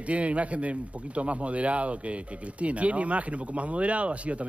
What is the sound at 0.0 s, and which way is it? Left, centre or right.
Speech, right.